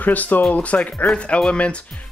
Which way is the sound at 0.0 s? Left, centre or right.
Left.